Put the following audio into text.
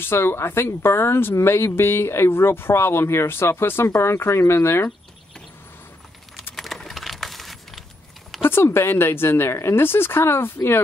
So I think burns may be a real problem here. So I put some burn cream in there. Put some Band-Aids in there. And this is kind of, you know,